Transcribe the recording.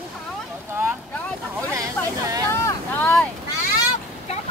Rồi, hỏi nè, rồi.